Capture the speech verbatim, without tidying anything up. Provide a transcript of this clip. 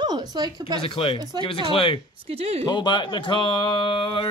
It's like a bit, Give us a clue. It's like Give us a clue. Skidoo. Pull back the car.